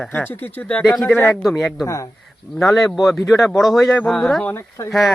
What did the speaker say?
কিছু কিছু দেখিয়ে দেবেন একদমই একদম, নাহলে ভিডিওটা বড় হয়ে যাবে বন্ধুরা। হ্যাঁ।